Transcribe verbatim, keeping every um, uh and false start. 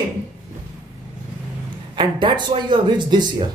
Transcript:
And that's why you have reached this year.